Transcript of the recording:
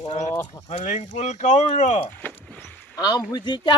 Swimming pool કવડો. આમ સુધી ક્યાં?